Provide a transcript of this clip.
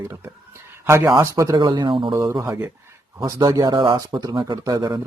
ಇರುತ್ತೆ. ಹಾಗೆ ಆಸ್ಪತ್ರೆಗಳಲ್ಲಿ ನಾವು ನೋಡೋದಾದ್ರೂ ಹಾಗೆ, ಹೊಸದಾಗಿ ಯಾರು ಆಸ್ಪತ್ರೆನ ಕಟ್ತಾ ಇದ್ದಾರೆ ಅಂದ್ರೆ.